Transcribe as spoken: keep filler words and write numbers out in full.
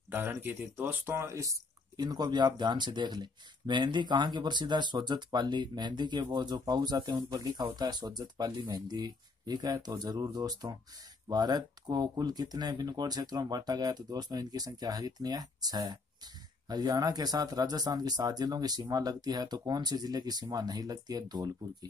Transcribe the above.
धारण की थी। दोस्तों इस इनको भी आप ध्यान से देख लें। मेहंदी कहाँ की प्रसिद्ध है? सोजत पाली। मेहंदी के वो जो पाउच आते हैं उन पर लिखा होता है सोजत पाली मेहंदी, ठीक है। तो जरूर दोस्तों, भारत को कुल कितने पिनकोड क्षेत्रों में बांटा गया? तो दोस्तों इनकी संख्या कितनी है? छह। हरियाणा के साथ राजस्थान की सात जिलों की सीमा लगती है, तो कौन से जिले की सीमा नहीं लगती है? धौलपुर की।